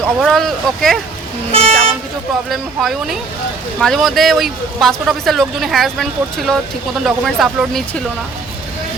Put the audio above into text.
Overall ওকে, তেমন কিছু problem হয়ও নি। মাঝে মধ্যে ওই পাসপোর্ট অফিসের লোকজন হ্যারাসমেন্ট করছিল, ঠিক মতন ডকুমেন্টস আপলোড নিচ্ছিল না।